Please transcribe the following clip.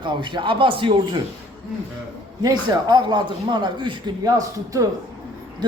Kavuştu. Abbas yolcu. Neyse ağladık mana 3 gün yas tuttuk.